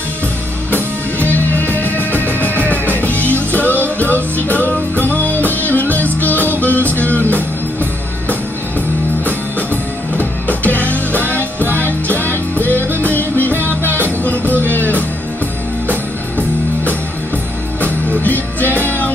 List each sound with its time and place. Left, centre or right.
1.6 s music: left
10.1 s music: left
18.2 s music: left